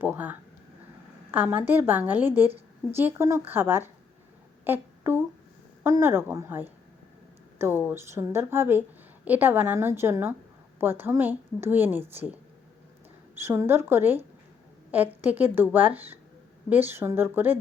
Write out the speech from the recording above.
পোহা। আমাদের বাঙালিদের যে কোনো খাবার একটু অন্যরকম হয়। তো সুন্দরভাবে এটা বানানোর জন্য প্রথমে ধুয়ে নিচ্ছি সুন্দর করে, এক থেকে দুবার বেশ সুন্দর করে।